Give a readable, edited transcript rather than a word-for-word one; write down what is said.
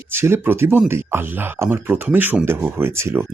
ছেলে প্রতিবন্ধী? আল্লাহ, আমার প্রথমেই সন্দেহ হয়েছিল।